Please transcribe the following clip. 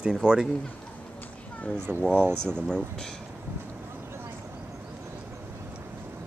1640. There's the walls of the moat.